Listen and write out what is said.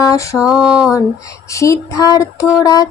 আসন। সিদ্ধার্থ।